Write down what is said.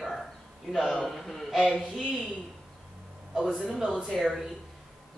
You know, and he was in the military.